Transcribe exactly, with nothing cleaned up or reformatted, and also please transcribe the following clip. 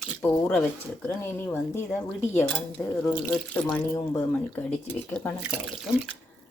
இப்போ ஊற வச்சிருக்கிறேன். இனி வந்து இதை விடிய வந்து ஒரு எட்டு மணி ஒன்பது மணிக்கு அடித்து வைக்க கணக்காக இருக்கும்.